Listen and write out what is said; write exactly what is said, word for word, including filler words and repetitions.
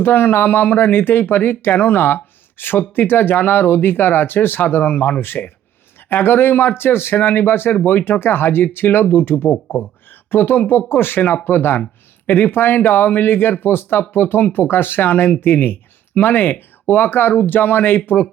সুতরাং নাম আমরা নিতেই পারি, কেননা সত্যিটা জানার অধিকার আছে সাধারণ মানুষের। এগারোই মার্চের সেনানিবাসের বৈঠকে হাজির ছিল দুটি পক্ষ। প্রথম পক্ষ সেনাপ্রধান। রিফাইন্ড আওয়ামী লীগের প্রস্তাব প্রথম প্রকাশ্যে আনেন তিনি। মানে ওয়াকার উজ্জামান এই।